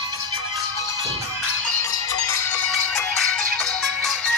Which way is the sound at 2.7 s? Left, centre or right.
Centre.